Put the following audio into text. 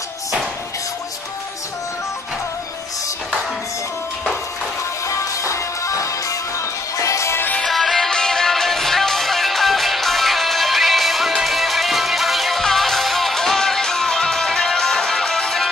(no speech)